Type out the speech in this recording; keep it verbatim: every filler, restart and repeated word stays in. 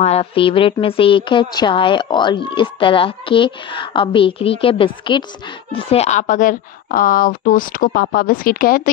हमारा फेवरेट में से एक है चाय और इस तरह के बेकरी के बिस्किट्स, जिसे आप अगर टोस्ट को पापा बिस्किट कहें तो।